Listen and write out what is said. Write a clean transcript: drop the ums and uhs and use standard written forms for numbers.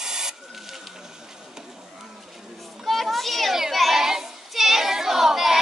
Skočil pes přes.